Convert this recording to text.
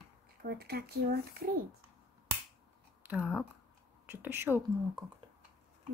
Вот как его открыть? Так, что-то щелкнуло как-то.